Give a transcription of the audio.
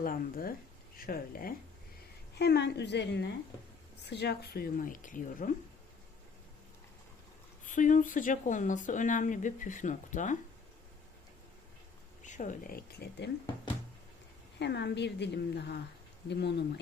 Şöyle. Hemen üzerine sıcak suyumu ekliyorum. Suyun sıcak olması önemli bir püf nokta. Şöyle ekledim. Hemen bir dilim daha limonumu.